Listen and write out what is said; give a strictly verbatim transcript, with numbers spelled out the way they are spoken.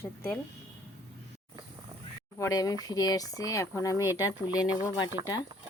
তেল। পরে আমি ফিরে এসেছি। এখন আমি এটা তুলে নেব বাটিটা।